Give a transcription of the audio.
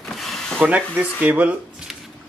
Connect this cable.